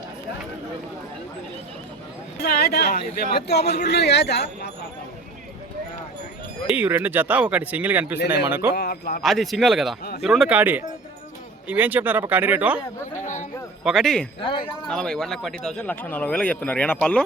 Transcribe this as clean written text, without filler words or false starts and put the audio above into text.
ఈ రెండు జత, ఒకటి సింగిల్ కనిపిస్తున్నాయి మనకు. అది సింగిల్ కదా, ఈ రెండు కాడి. ఇవేం చెప్తున్నారు కాడి రేటు? ఒకటి 40, 1,40,000, 1,40,000 చెప్తున్నారు. ఏనా పళ్ళు?